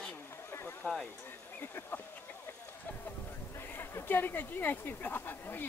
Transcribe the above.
Okay.